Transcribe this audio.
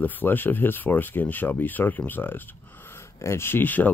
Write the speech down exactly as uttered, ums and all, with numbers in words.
The flesh of his foreskin shall be circumcised. And she shall